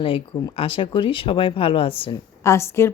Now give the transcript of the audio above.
আলাইকুম। আশা করি সবাই ভালো আছেন। আজকের